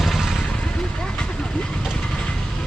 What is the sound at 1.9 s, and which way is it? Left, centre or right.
Train, centre.